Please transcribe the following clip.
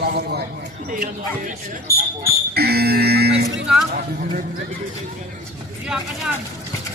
May screen, ha? Sige, akin yan.